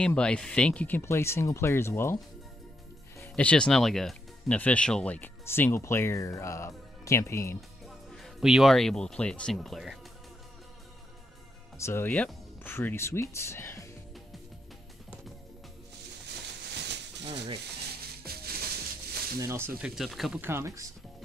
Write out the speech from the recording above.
But I think you can play single player as well. It's just not like an official like single player campaign, but you are able to play it single player. So yep, pretty sweet. All right. And then also picked up a couple comics.